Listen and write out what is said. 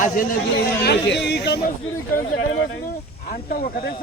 అంతా ఒకటే.